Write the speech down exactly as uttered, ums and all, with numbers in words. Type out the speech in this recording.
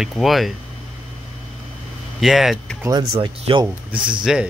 Like what? Yeah, Glenn's like, yo, this is it.